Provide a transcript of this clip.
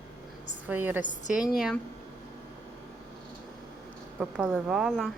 Свои растения пополивала.